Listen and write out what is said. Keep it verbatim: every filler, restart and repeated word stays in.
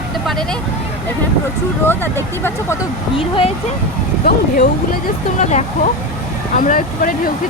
পারেনি, এখানে প্রচুর রোদ। আর দেখতেই পাচ্ছ কত ভিড় হয়েছে এবং ঢেউগুলো জাস্ট তোমরা দেখো। আমরা একটু পরে ঢেউ খেতে।